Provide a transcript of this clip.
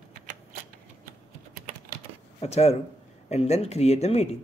Atharv, and then create the meeting.